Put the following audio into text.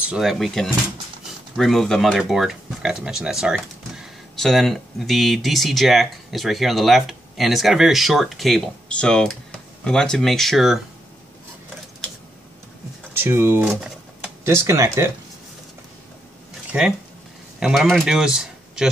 So that we can remove the motherboard. Forgot to mention that, sorry. So then the DC jack is right here on the left, and it's got a very short cable. So we want to make sure to disconnect it. Okay, and what I'm going to do is just